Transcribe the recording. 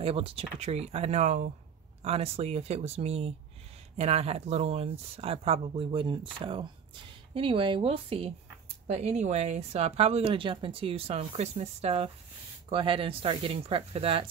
Able to trick or treat. I know, honestly, if it was me and I had little ones, I probably wouldn't. So anyway, we'll see. But anyway, so I'm probably going to jump into some Christmas stuff. Go ahead and start getting prepped for that.